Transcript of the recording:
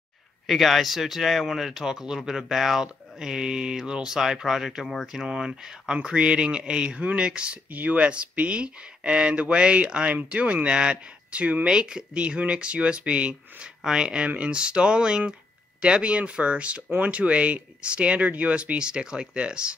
Hey guys, so today I wanted to talk a little bit about a little side project I'm working on. I'm creating a Whonix USB, and the way I'm doing that, to make the Whonix USB, I am installing Debian first onto a standard USB stick like this.